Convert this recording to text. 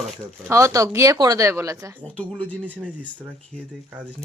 ও তো গিয়ে করে দেবে বলেছে। কতগুলো জিনিস এনেছিস তোরা, খেয়ে দে কাজ।